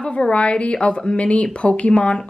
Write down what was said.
A variety of mini Pokemon